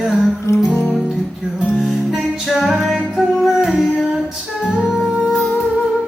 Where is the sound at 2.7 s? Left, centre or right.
Centre.